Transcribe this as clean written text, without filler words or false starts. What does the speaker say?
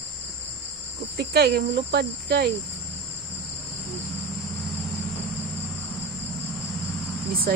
Kupti kay mulupad kay. Bisaya.